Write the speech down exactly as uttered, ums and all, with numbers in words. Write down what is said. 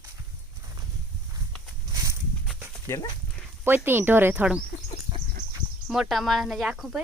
પોતી ઢોરે થોડું મોટા માણસને જ આખું.